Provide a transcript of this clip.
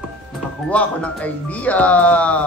Nakakuha ako ng idea!